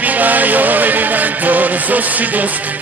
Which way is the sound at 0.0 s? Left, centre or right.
Right.